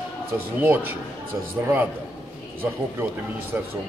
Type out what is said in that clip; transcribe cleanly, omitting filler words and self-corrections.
Це злочин, це зрада захоплювати Міністерство.